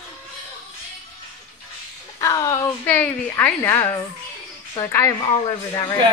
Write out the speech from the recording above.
Oh, baby, I know. Look, I am all over that right now.